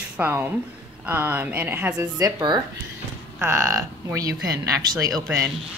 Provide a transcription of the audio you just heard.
Foam, and it has a zipper where you can actually open